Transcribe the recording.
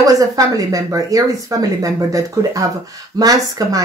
Was a family member, Aries family member, that could have mastermind.